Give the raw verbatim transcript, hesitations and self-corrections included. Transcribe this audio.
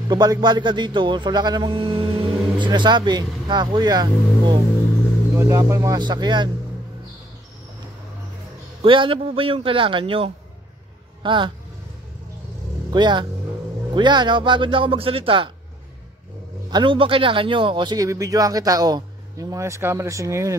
Pabalik-balik ka dito, so wala ka namang sinasabi. Ha, kuya? Oh, wala pa yung mga sasakyan. Kuya, ano po ba yung kailangan nyo? Ha? Kuya? Kuya, napapagod na ako magsalita. Ano ba kailangan nyo? O sige, bibidyohan kita. O, yung mga scammer kasi ngayon,